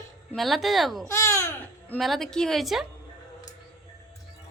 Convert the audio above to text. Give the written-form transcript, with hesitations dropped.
মেলাতে যাব? মেলাতে কি হয়েছে?